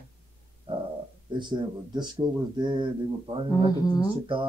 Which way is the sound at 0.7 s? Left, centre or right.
Right.